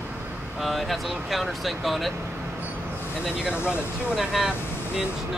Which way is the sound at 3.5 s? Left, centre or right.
Left.